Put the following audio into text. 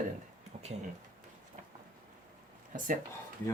되는데. 오케이. 하세요.